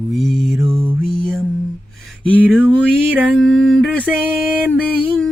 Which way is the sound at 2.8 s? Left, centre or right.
Centre.